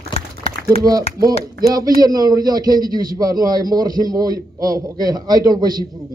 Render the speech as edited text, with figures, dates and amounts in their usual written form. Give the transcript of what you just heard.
Kurba mo ya biye na ro ya kengi jusi ba no ai mo si mo, okay, idol wesi puru.